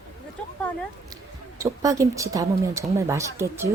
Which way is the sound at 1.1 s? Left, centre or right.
Centre.